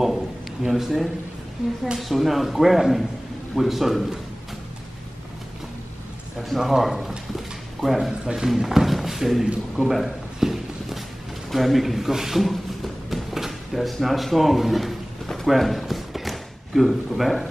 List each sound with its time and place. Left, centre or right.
0.7 s speech: centre
6.6 s a sound: centre
8.1 s speech: centre
8.5 s speech: centre
10.4 s walk: centre
11.5 s a sound: centre
13.7 s speech: centre
15.2 s clip-clop: centre
15.5 s speech: centre
15.8 s a sound: centre